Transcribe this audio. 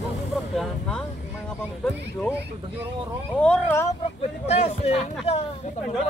Perdana, main apa bendo? Ora, tes enggak.